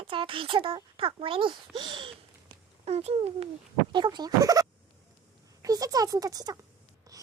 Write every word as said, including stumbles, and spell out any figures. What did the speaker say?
저요 달주도 벅 뭐래니? 음, 읽어보세요. 글씨체가 진짜 치죠.